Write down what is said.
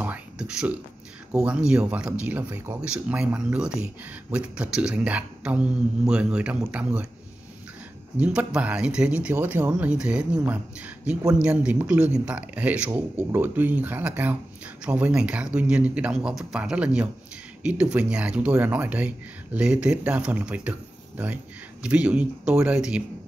Giỏi, thực sự cố gắng nhiều và thậm chí là phải có cái sự may mắn nữa thì mới thật sự thành đạt trong 10 người trong 100 người. Những vất vả như thế, những thiếu thốn là như thế, nhưng mà những quân nhân thì mức lương hiện tại hệ số của bộ đội tuy khá là cao so với ngành khác, tuy nhiên những cái đóng góp vất vả rất là nhiều, ít được về nhà. Chúng tôi đã nói ở đây, lễ Tết đa phần là phải trực đấy. Ví dụ như tôi đây thì.